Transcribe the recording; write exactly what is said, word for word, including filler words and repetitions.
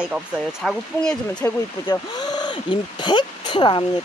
없어요. 자구 뿡해주면 최고 이쁘죠. 임팩트합니다.